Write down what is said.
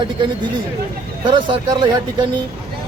ठिकाणी दिली. खरंच सरकारला ह्या ठिकाणी.